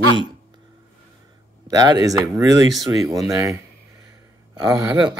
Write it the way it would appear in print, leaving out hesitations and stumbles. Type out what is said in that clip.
Sweet. That is a really sweet one there. Oh, I don't.